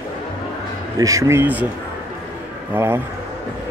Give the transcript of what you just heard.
Les chemises, voilà.